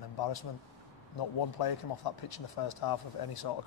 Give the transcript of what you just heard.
Embarrassment. Not one player came off that pitch in the first half of any sort of.